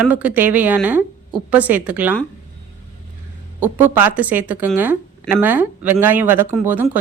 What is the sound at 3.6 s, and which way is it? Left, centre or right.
Speech, centre.